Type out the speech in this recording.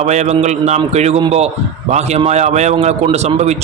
അവയവങ്ങൾ നാം കഴുകുമ്പോൾ ബാഹ്യമായ അവയവങ്ങൾ കൊണ്ട് സംഭവിച്ചു.